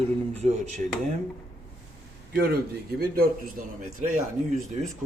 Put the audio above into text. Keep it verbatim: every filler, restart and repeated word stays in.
Ürünümüzü ölçelim. Görüldüğü gibi dört yüz nanometre, yani yüzde yüz.